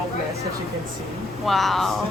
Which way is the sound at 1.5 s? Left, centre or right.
Centre.